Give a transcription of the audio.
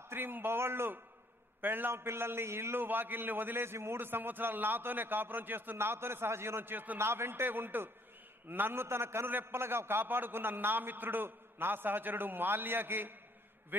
రాత్రింబవళ్ళు పెళ్ళాం పిల్లల్ని ఇల్లు వాకిల్ని వదిలేసి 3 సంవత్సరాలు నాతోనే కాపురం చేస్తూ, నాతోనే సహజీవనం చేస్తూ, నా వెంటే ఉంటూ నన్ను తన కనురెప్పలుగా కాపాడుకున్న నా మిత్రుడు, నా సహచరుడు మాల్యాకి.